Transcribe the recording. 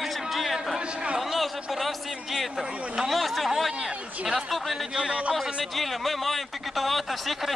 Всім діяти. Давно вже пора всім діяти. Тому сьогодні і наступної неділі, і кожну неділю ми маємо пікетувати всіх.